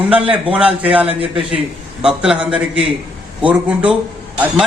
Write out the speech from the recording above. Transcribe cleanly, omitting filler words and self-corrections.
కుండల్నే బోనాలు చేయాలని చెప్పేసి భక్తులందరికీ కోరుకుంటూ.